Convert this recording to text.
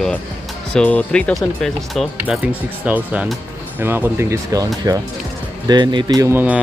So 3,000 pesos to, dating 6,000. May mga konting discount siya. Then ito yung mga